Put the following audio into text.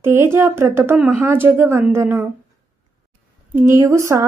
తేజ ప్రతాప మహాజగవందన. నీవు.